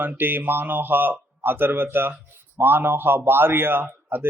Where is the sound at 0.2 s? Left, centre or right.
Right.